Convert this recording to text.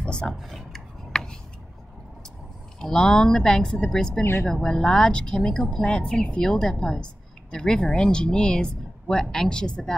For something. Along the banks of the Brisbane River were large chemical plants and fuel depots. The river engineers were anxious about